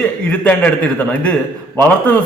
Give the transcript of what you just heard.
ഇരുത്തേണ്ട അടുത്ത് ഇരുത്തണം. ഇത് വളർത്തുന്ന.